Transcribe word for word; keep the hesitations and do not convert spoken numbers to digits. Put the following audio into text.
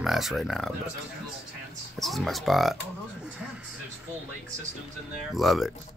Mess right now, but this is my spot. There's full lake systems in there. Love it.